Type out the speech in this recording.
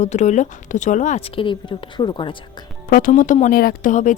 রইল। তো চলো আজকের এই ভিডিওটা শুরু করা যাক। প্রথমত মনে রাখতে হবে।